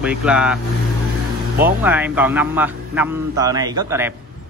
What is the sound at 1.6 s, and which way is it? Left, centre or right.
A man's voice, centre.